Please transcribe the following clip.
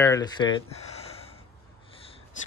Barely fit.